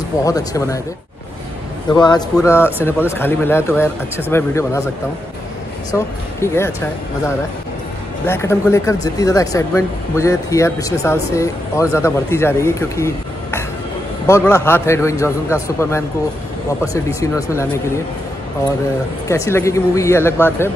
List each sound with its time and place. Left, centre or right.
0.2 s speech: centre
1.9 s speech: centre
5.9 s speech: centre
8.3 s speech: centre
19.2 s speech: centre